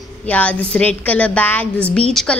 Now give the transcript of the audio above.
Yeah, this red color bag, this beige color.